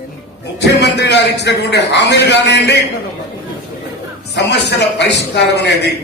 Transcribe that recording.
ముఖ్యమంత్రి గారు ఇచ్చినటువంటి హామీలు కానివ్వండి, సమస్యల పరిష్కారం అనేది.